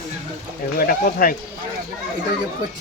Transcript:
এবং এটা কোথায়? এটা যে পশ্চিম।